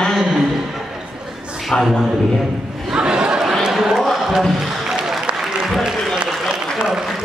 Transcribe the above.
And I wanted to be him. And you are. No.